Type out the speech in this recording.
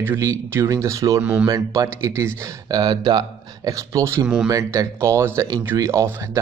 Gradually during the slow movement, but it is the explosive movement that caused the injury of the